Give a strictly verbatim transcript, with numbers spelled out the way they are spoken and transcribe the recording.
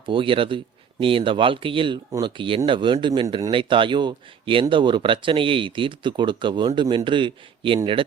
போகிறது. நீ இந்த வாழ்க்கையில் உனக்கு என்ன வேண்டும் என்று நினைத்தாயோ, எந்த ஒரு பிரச்சனையை தீர்த்து கொடுக்க வேண்டும் என்று என்னிடத்தில்.